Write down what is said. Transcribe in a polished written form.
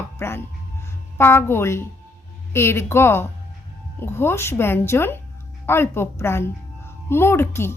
প্রাণ। পাগল এর গ ঘোষ ব্যঞ্জন অল্পপ্রাণ। মুরকি।